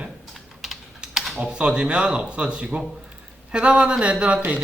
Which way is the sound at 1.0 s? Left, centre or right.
Centre.